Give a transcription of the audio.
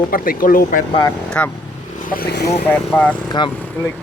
พลาสติกก็โล8 บาท ครับ พลาสติกโล8 บาท ครับ เหล็ก